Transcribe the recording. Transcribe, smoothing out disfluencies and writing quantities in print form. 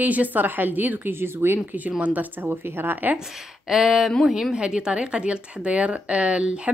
كيجي الصراحة لذيذ وكيجي زوين وكيجي المنظر حتى هو فيه رائع. مهم هذه طريقه ديال تحضير اللحم.